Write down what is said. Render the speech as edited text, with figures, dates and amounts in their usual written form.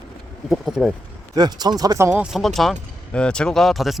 이쪽부터 찍어요. 예, 1403호 3번 창, 예, 제거가 다 됐습니다.